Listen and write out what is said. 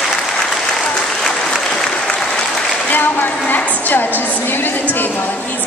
Now our next judge is new to the table, and he's